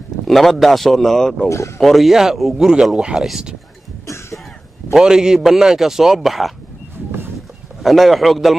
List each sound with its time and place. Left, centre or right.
0.3 s a man's voice: centre
4.9 s a man's voice: centre
7.8 s speech: centre